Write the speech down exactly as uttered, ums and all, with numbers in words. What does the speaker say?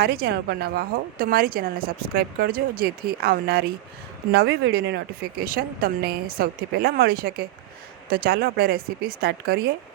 મારી ચેનલ પર નવા હો તો મારી ચેનલને સબસ્ક્રાઈબ કરજો, જેથી આવનારી નવી વિડીયોની નોટિફિકેશન તમને સૌથી પહેલાં મળી શકે. તો ચાલો આપણે રેસીપી સ્ટાર્ટ કરીએ.